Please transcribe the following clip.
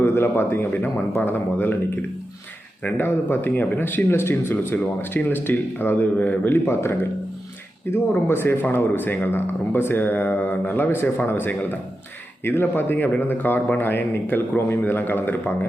இதில் பார்த்தீங்க அப்படின்னா மண்பானை தான் முதல்ல நிற்கிது. ரெண்டாவது பார்த்தீங்க அப்படின்னா ஸ்டெயின்லெஸ் ஸ்டீல்னு சொல்லுவாங்க. ஸ்டெயின்லெஸ் ஸ்டீல் அதாவது வெள்ளி பாத்திரங்கள், இதுவும் ரொம்ப சேஃபான ஒரு விஷயங்கள் தான். ரொம்ப நல்லாவே சேஃபான விஷயங்கள் தான். இதில் பார்த்தீங்க அப்படின்னா இந்த carbon, iron, nickel, chromium இதெல்லாம் கலந்துருப்பாங்க.